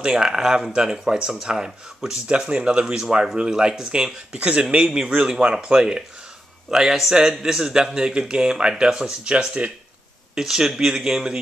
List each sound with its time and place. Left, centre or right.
0.0 s speech: centre
10.3 s speech: centre